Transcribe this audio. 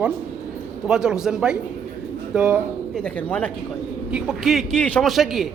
তোফাজ্জল হোসেন ভাই। তো এই দেখেন ময়না কি কয়, কি কি কি সমস্যা কি?